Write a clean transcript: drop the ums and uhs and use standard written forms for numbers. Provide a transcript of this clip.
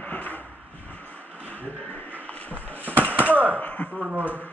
Tur.